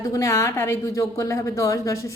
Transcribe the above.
দুগুণে 8, আর এই 2 যোগ করলে হবে 10, 10-এর।